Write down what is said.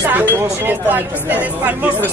En el cual ustedes participan.